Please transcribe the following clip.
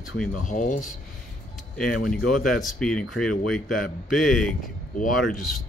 Between the hulls. And when you go at that speed and create a wake that big, water just